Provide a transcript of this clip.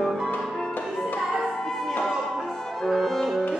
Isi daras is mia mortis.